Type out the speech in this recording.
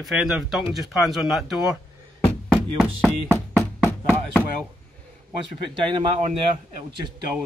Fender, if Duncan just pans on that door, you'll see that as well. Once we put Dynamat on there, it'll just dull